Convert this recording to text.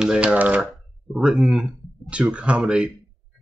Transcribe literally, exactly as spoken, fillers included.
They are written to accommodate.